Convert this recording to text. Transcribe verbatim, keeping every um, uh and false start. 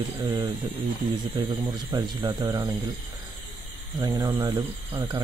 ഈ P V C പൈപ്പൊക്കെ മുറിച്ച് പരിചയമില്ലാത്തവരാണെങ്കിൽ അതെങ്ങനെ വന്നാലും അത്.